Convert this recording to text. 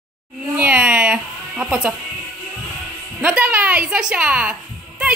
Nie. A po co? No dawaj, Zosia!